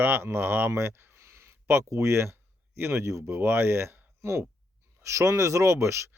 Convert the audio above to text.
Ногами пакує, іноді вбиває. Ну, що не зробиш?